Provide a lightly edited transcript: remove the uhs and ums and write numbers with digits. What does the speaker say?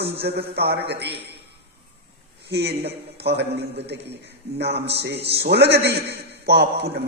ꯁꯣꯟꯖꯕ ꯇꯥꯔꯒꯗꯤ, ꯍꯦꯟꯅ ꯐꯍꯟꯅꯤꯡꯕꯗꯒꯤ ꯅꯥꯝꯁꯦ ꯁꯣꯜꯂꯒꯗꯤ ꯄꯥꯞ ꯄꯨꯝꯅꯃꯛ।